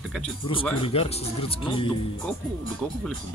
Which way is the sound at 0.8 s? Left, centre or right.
Centre.